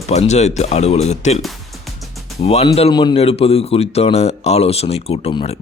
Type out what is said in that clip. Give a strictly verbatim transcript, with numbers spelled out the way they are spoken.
பஞ்சாயத்து அலுவலகத்தில் வண்டல் மண் எடுப்பது குறித்தான ஆலோசனை கூட்டம் நடைபெற்றது.